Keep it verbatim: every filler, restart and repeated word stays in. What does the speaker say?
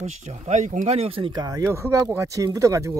보시죠. 바위 공간이 없으니까 이 흙하고 같이 묻어가지고.